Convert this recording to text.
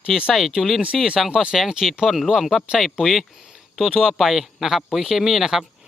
ที่ใส่จุลินทรีย์สังเคราะห์แสงฉีดพ่นร่วมกับใส่ปุ๋ย ทั่วๆไปนะครับ ปุ๋ยเคมีนะครับ